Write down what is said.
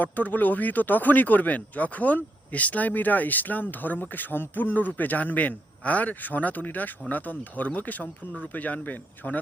কট্টর বলে অভিহিত তখনই করবেন যখন ইসলামীরা ইসলাম ধর্মকে সম্পূর্ণরূপে জানবেন আর সনাতনীরা সনাতন ধর্মকে সম্পূর্ণরূপে জানবেন।